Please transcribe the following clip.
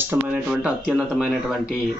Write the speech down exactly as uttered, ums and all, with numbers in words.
శ్రేష్టమైనటువంటి అత్యున్నతమైనటువంటి.